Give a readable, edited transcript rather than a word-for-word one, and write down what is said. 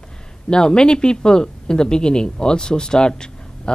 Now, many people in the beginning also start